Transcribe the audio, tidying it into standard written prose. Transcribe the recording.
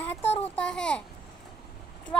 बेहतर होता है।